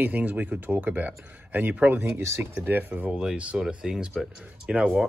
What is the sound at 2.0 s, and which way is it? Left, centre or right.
Speech, right.